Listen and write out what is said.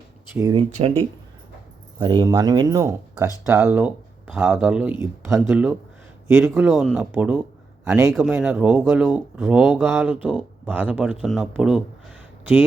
జీవించండి. మరి మనం ఎన్నో కష్టాల్లో, బాధల్లో, ఇబ్బందుల్లో, ఇరుకులో ఉన్నప్పుడు, అనేకమైన రోగాలతో బాధపడుతున్నప్పుడు.